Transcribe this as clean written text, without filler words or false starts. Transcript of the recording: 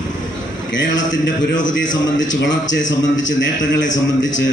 കേരളത്തിന്റെ പുരോഗതിയെ സംബന്ധിച്ച്, വളർച്ചയെ സംബന്ധിച്ച്, നേട്ടങ്ങളെ സംബന്ധിച്ച്.